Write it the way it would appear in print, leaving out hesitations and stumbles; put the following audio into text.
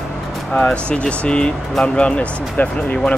CGC Landrun is definitely one of